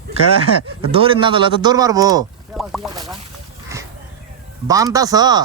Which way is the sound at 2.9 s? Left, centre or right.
Centre.